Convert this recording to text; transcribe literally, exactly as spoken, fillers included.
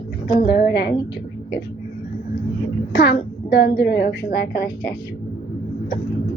Bunu da öğrendik çok şükür. Tam döndürmüyormuşuz arkadaşlar.